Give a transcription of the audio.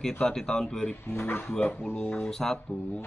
Kita di tahun 2021.